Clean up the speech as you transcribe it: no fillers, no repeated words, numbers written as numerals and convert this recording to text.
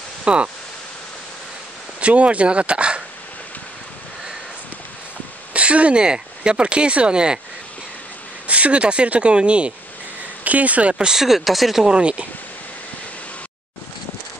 うん。女王アリじゃなかった。すぐね、やっぱりケースはね、すぐ出せるところに、ケースはやっぱりすぐ出せるところに。